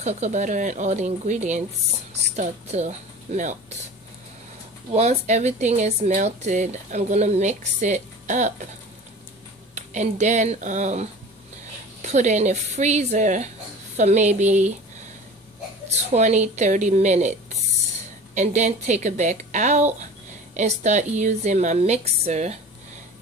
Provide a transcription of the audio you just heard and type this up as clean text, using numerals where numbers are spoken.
Cocoa butter and all the ingredients start to melt. Once everything is melted, I'm gonna mix it up and then put in the freezer for maybe 20-30 minutes, and then take it back out and start using my mixer.